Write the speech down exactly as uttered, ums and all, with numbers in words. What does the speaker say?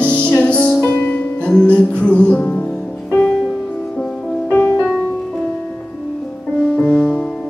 Vicious and they're cruel.